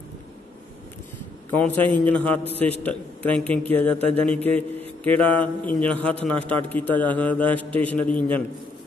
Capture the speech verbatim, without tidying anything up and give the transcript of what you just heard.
कौन सा इंजन हाथ से क्रैंकिंग किया जाता है? यानी कि ਕਿਹੜਾ ਇੰਜਨ ਹੱਥ ਨਾਲ ਸਟਾਰਟ ਕੀਤਾ ਜਾ ਸਕਦਾ ਹੈ? Stationary engine.